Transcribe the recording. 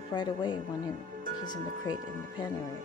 Right away when he's in the crate in the pen area.